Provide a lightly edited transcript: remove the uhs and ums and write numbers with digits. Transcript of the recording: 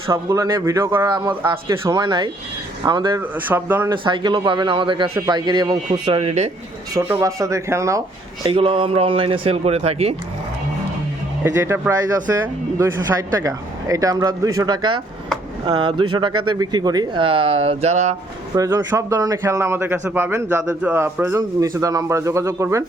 সবগুলো নিয়ে ভিডিও করার আমার আজকে সময় নাই। আমাদের সব ধরনের সাইকেলও পাবেন আমাদের কাছে পাইকারি এবং খুচরা রেটে। ছোটো বাচ্চাদের খেলনাও, এগুলো আমরা অনলাইনে সেল করে থাকি। এই যে এটা প্রাইস আছে 260 টাকা, এটা আমরা 200 টাকা, 200 টাকাতে বিক্রি করি। যারা প্রয়োজন সব ধরনের খেলনা আমাদের কাছে পাবেন। যাদের প্রয়োজন নিচে দেওয়া নাম্বারে যোগাযোগ করবেন।